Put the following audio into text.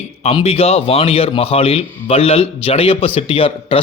Ambika Vaniyar மகாலில் Vallal Jadayappa Chettiar.